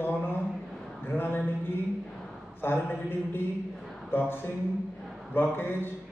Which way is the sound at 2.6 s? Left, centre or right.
Left.